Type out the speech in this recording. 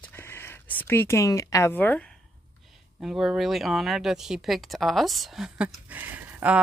speaking ever. And we're really honored that he picked us.